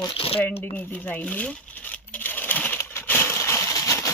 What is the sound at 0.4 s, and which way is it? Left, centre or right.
Crumpling, left.